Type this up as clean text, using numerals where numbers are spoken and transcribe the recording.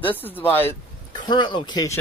This is my current location.